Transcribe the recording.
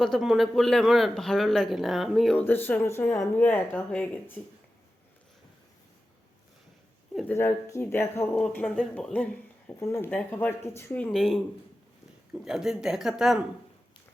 কথা মনে পড়লে আমার আর ভালো লাগে না। আমি ওদের সঙ্গে সঙ্গে আমিও একা হয়ে গেছি। এদের আর কি দেখাবো আপনাদের বলেন, এখন আর দেখাবার কিছুই নেই। যাদের দেখাতাম।